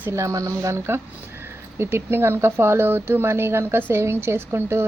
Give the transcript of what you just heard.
ఇలా మనం కనుక ఈ టిప్ని కనుక ఫాలో అవుతూ మనీ కనుక సేవింగ్ చేసుకుంటూ.